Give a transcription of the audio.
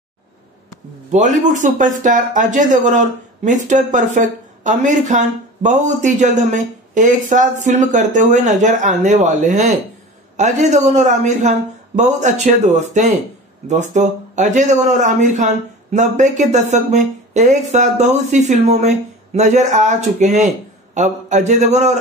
Bollywood superstar Ajay Devgan और mister perfect Aamir Khan बहुत ही जल्द हमें एक साथ फिल्म करते हुए नजर आने वाले हैं। अजय देवगन और आमिर खान बहुत अच्छे दोस्त हैं। दोस्तों, अजय देवगन और आमिर खान 90 के दशक में एक साथ बहुत सी फिल्मों में नजर आ चुके हैं। अब अजय देवगन और